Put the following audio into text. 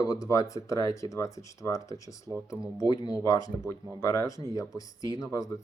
23, 24 число, тому будьмо уважні, будьмо обережні. Я постійно вас до